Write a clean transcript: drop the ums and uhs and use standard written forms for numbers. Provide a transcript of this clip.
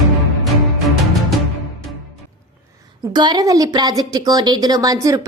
గౌరవల్లి ప్రాజెక్టుకు నిధులు మంజూరు.